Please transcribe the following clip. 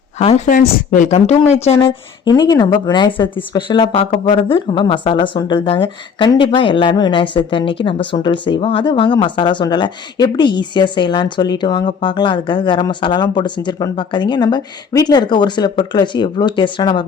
Hi friends, welcome to my channel. இன்றைக்கி நம்ம விநாயகர் சதுர்த்தி ஸ்பெஷலாக பார்க்க போகிறது ரொம்ப மசாலா சுண்டல் தாங்க. கண்டிப்பாக எல்லாருமே விநாயகர் சதுர்த்தி அன்றைக்கி நம்ம சுண்டல் செய்வோம். அது வாங்க மசாலா சுண்டலை எப்படி ஈஸியாக செய்யலாம்னு சொல்லிட்டு வாங்க பார்க்கலாம். அதுக்காக கரம் மசாலாலாம் போட்டு செஞ்சுருப்போன்னு பார்க்காதீங்க. நம்ம வீட்டில் இருக்க ஒரு சில பொருட்களை வச்சு எவ்வளோ டேஸ்ட்டாக நம்ம